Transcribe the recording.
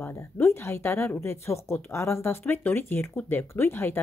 Նույն հայտարար ունեցող առանձնացնում ենք նորից երկու դեպք։ Նույն հայտարար։